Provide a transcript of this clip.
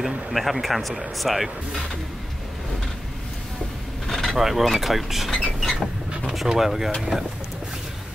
Them, and they haven't cancelled it, so. Right, we're on the coach. Not sure where we're going yet.